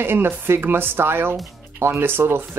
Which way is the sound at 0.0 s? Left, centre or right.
Right.